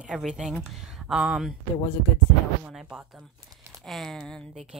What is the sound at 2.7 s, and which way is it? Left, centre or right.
Speech, centre.